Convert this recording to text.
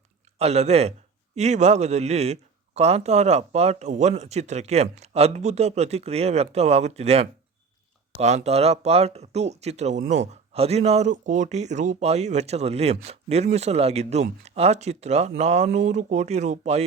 ಅಲ್ಲದೆ ಈ ಭಾಗದಲ್ಲಿ ಕಾಂತಾರ ಪಾರ್ಟ್ 1 ಚಿತ್ರಕ್ಕೆ ಅದ್ಭುತ ಪ್ರತಿಕ್ರಿಯೆ ವ್ಯಕ್ತವಾಗುತ್ತಿದೆ. ಕಾಂತಾರ ಪಾರ್ಟ್ 2 ಚಿತ್ರವನ್ನು 16 ಕೋಟಿ ರೂಪಾಯಿ ವೆಚ್ಚದಲ್ಲಿ ನಿರ್ಮಿಸಲಾಗಿದ್ದು, ಆ ಚಿತ್ರ 400 ಕೋಟಿ ರೂಪಾಯಿ.